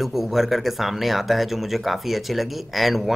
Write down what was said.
Look उभर करके सामने आता है जो मुझे काफ़ी अच्छी लगी। एंड।